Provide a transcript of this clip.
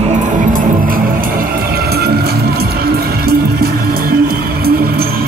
(no speech)